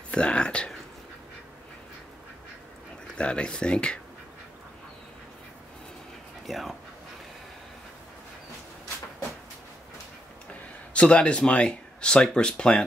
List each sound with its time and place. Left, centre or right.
0.1 s speech: centre
3.2 s speech: centre
6.4 s speech: centre
10.9 s speech: centre